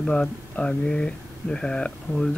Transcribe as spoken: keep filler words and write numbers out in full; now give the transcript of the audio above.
बाद आगे जो है।